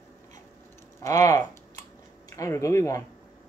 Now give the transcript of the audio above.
Ah, I'm a gooey one.